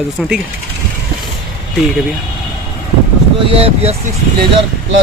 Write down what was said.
दोस्तों, ठीक है, ठीक है भैया। दोस्तों ये BS6 pleasure plus.